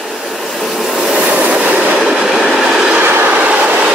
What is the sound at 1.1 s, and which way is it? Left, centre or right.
Train, right.